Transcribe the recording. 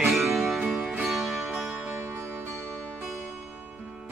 Me.